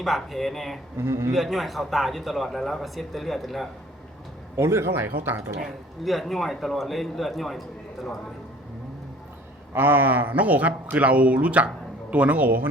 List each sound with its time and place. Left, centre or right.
0.0 s speech: centre
0.9 s a man's voice: right
1.3 s speech: centre
4.5 s speech: right
6.1 s speech: centre
9.7 s speech: right